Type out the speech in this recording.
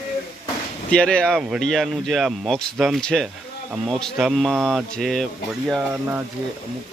અત્યારે આ વડિયાનું જે આ મોક્ષધામ છે, આ મોક્ષધામમાં જે વડિયાના જે અમુક